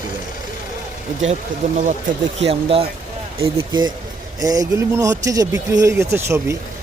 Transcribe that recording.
যাই হোক, ধন্যবাদ। দেখি আমরা এইদিকে এগুলি মনে হচ্ছে যে বিক্রি হয়ে গেছে সবই।